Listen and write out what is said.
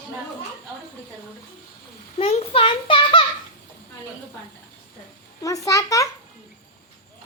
ಅವರು ಕುಡಿತಾರೆ ನೋಡು. ನಂಗೆ ಫಾಂಟ. ಹಾಂ, ನಿಂಗೂ ಪಾಂಟ. ಮಸಾಕ.